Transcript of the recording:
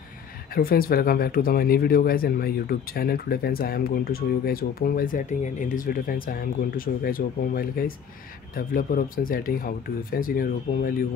Hello friends, welcome back to my new video guys and my YouTube channel. Today friends, I am going to show you guys Oppo mobile setting, and in this video friends, I am going to show you guys Oppo mobile guys developer option setting how to use. Friends, in your Oppo mobile you